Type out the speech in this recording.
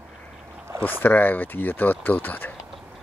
Устраивать где-то вот тут вот.